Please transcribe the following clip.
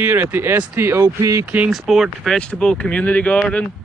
Here at the STOP Kingsport Vegetable Community Garden.